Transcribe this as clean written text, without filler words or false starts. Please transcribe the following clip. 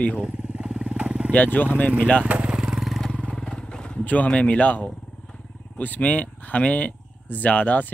हो या जो हमें मिला है, जो हमें मिला हो, उसमें हमें ज़्यादा से।